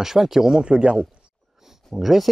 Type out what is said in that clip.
Un cheval qui remonte le garrot. Donc je vais essayer.